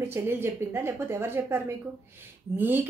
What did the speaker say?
మీ చెల్లెలు చెప్పిందా, లేకపోతే ఎవరు చెప్పారు మీకు? మీకు?